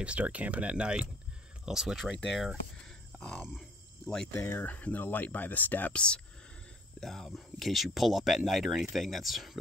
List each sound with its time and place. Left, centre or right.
0.0 s speech: right
1.7 s speech: centre
3.2 s grunt: centre
4.0 s cricket: centre
4.3 s speech: left
4.6 s speech: left
5.9 s speech: left
7.0 s speech: centre